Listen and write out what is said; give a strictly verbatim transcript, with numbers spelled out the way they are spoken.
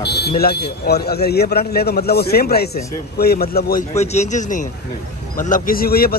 मिला के। और अगर ये पराठे ले तो मतलब वो सेम प्राइस है, कोई मतलब वो कोई चेंजेस नहीं है। नहीं। मतलब किसी को ये।